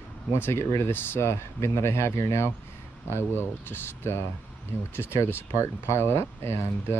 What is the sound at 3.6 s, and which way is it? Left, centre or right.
Speech, left.